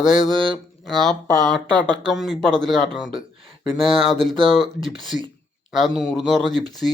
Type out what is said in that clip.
അതായത് ആ പാട്ടടക്കം ഈ പടത്തിൽ കാട്ടുന്നുണ്ട്. പിന്നെ അതിലത്തെ ജിപ്സി, ആ 100 എന്ന് പറഞ്ഞ ജിപ്സി.